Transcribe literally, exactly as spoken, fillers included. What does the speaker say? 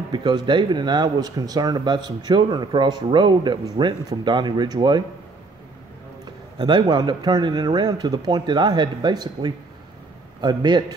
Because David and I was concerned about some children across the road that was renting from Donnie Ridgeway. And they wound up turning it around to the point that I had to basically admit.